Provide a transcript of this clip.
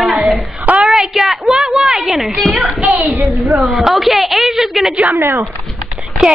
All right, guys. What, Gunner? Do Asia's roll. Okay, Asia's gonna jump now. Okay.